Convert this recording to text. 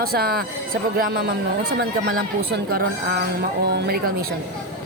Sa programa, ma'am, no, unsa man ka malampuson karon ang maong medical mission?